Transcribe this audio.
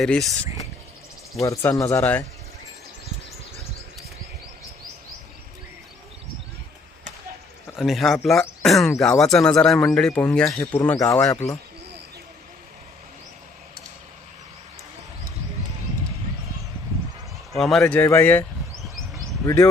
Terrace वरचा नजारा आहे. आणि हा आपला गावाचा नजारा आहे मंडळी, पाहून घ्या. हे पूर्ण गाव आहे आपलं. वो हमारे जय भाई है. व्हिडिओ.